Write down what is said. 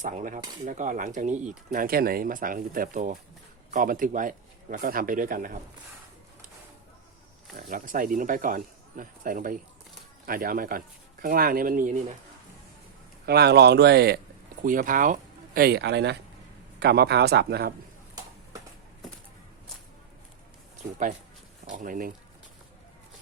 สังนะครับ แล้วก็หลังจากนี้อีกนานแค่ไหนมะสังถึงจะเติบโต ก็บันทึกไว้ แล้วก็ทำไปด้วยกันนะครับ แล้วก็ใส่ดินลงไปก่อนนะใส่ลงไป เดี๋ยวเอามาก่อน ข้างล่างนี้มันมีนี่นะ ข้างล่างรองด้วยขุยมะพร้าวเอ้ยอะไรนะ กาบมะพร้าวสับนะครับ สูงไปออกหน่อยนึง